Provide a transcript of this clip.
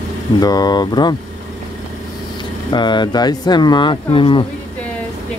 Dobro. Daj se maknimo. Vidite.